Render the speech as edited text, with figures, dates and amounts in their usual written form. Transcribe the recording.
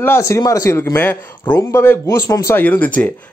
எல்லா சினிமா ரசிகர்களுக்குமே ரொம்பவே கூஸ்பம்ஸாக இருந்துச்சு.